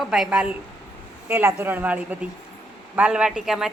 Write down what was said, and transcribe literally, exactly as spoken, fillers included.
ભાઈ, બાલ પેલા ધોરણવાળી બધી બાલવાટિકામાં.